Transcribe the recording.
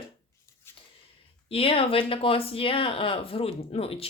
І ви для когось є в грудні, ну, чи